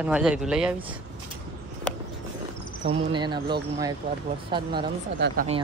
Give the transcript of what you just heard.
જાય તું લઈ આવીશ. ધમુને એના બ્લોગમાં એકવાર વરસાદમાં રમતા હતા અહીંયા.